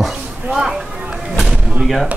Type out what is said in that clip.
What? We got.